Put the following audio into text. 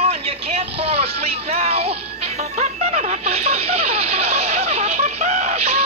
On, you can't fall asleep now.